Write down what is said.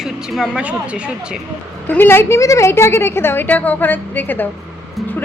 শুচ্ছে মাম্মা, শুচ্ছে শুচ্ছে। তুমি লাইট নিভিয়ে দেবে? এইটা আগে রেখে দাও, এটা ওখানে রেখে দাও। ছুঁড়ে।